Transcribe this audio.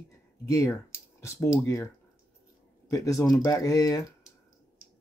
Gear, the spool gear. Put this on the back of here.